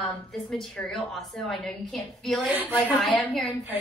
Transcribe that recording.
This material also, I know you can't feel it like I am here in